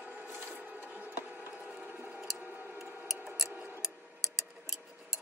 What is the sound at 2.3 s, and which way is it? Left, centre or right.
Tick-tock, right.